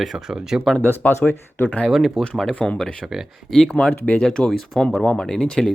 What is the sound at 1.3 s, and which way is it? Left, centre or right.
Speech, left.